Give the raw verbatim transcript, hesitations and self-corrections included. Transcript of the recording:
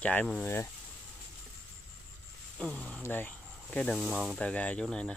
Chạy mọi người ơi. Đây, cái đường mòn tà gà chỗ này nè.